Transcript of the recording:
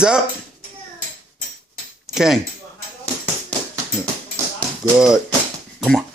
Up. King. Good. Come on.